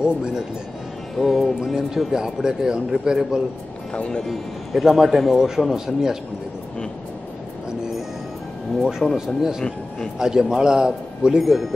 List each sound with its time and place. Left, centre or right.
0.0 s speech: centre
1.1 s speech: centre
3.9 s speech: left
4.2 s speech: centre
9.1 s speech: centre
11.2 s speech: centre